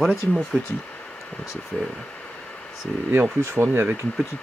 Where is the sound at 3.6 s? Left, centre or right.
Right.